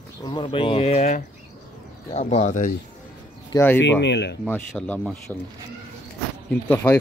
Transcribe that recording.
उमर भाई, ये है। क्या बात है जी, क्या ही बात। फीमेल है। माशाल्लाह माशाल्लाह, इंतहाई।